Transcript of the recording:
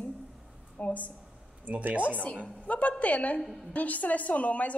Ou assim. Ou Não tem assim, não, né? Dá pra ter, né? A gente selecionou mais.